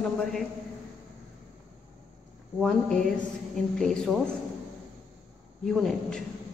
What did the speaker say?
Number है? 1 is in place of unit.